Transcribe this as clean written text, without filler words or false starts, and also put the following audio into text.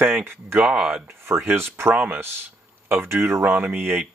Thank God for His promise of Deuteronomy